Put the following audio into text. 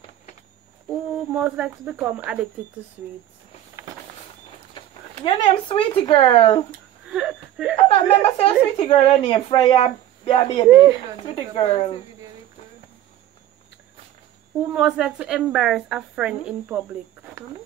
Who most like to become addicted to sweets? Your name Sweetie Girl. I don't remember say Sweetie Girl your name from your baby. Sweetie Girl. Who most like to embarrass a friend in public?